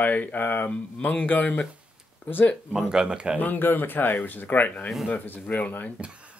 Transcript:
Mungo was it? Mungo MacKay. Mungo MacKay, which is a great name. I don't know if it's his real name.